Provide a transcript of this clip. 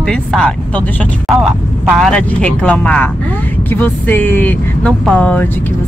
Pensar. Então deixa eu te falar. Para de reclamar que você não pode, que